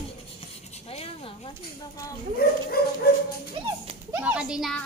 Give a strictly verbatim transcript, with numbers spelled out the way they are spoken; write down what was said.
Kaya nga, kasi baka... Baka di na.